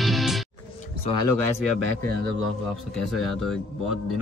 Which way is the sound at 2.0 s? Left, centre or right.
Right.